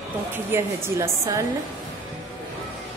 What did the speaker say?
Donc هي هذه la salle.